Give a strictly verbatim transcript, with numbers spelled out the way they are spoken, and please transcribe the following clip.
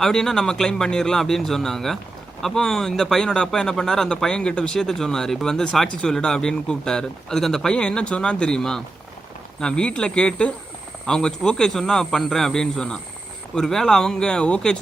அப்படின்னா நம்ம கிளைம் பண்ணிடலாம் அப்படின்னு சொன்னாங்க. அப்போ இந்த பையனோட அப்பா என்ன பண்ணார், அந்த பையன்கிட்ட விஷயத்த சொன்னார். இப்போ வந்து சாட்சி சொல்லுடா அப்படின்னு கூப்பிட்டாரு. அதுக்கு அந்த பையன் என்ன சொன்னான்னு தெரியுமா? நான் வீட்டில் கேட்டு அவங்க ஓகே சொன்னால் பண்ணுறேன் அப்படின்னு சொன்னான். ஒரு வேளை அவங்க ஓகே.